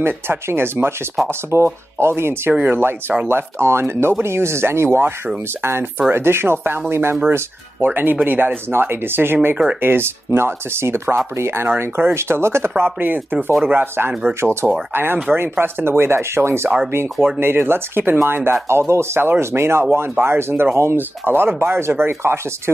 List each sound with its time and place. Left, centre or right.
0.0 s speech: right
1.2 s speech: right
2.7 s speech: right
7.8 s speech: right
17.4 s speech: right
18.7 s speech: right